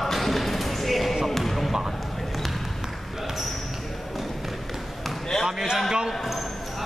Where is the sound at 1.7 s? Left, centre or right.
Centre.